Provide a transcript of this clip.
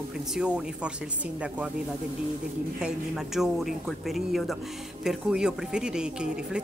Incomprensioni, forse il sindaco aveva degli impegni maggiori in quel periodo, per cui io preferirei che i riflettori